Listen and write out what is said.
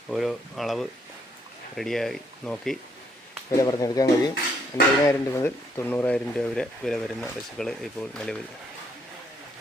ഓരോ അളവ് റെഡിയായി നോക്കി വില പറഞ്ഞെടുക്കാൻ കഴിയും. 50,000 രൂപ മുതൽ 90,000 രൂപ വരെ വില വരുന്ന പശുക്കൾ ഇപ്പോൾ നിലവിൽ.